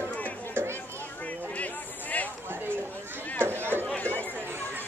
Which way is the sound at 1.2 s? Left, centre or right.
Left.